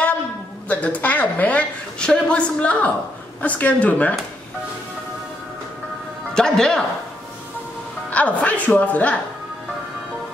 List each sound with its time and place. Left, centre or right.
0.7 s a woman's voice: left
6.3 s speech: centre
8.1 s a woman's voice: left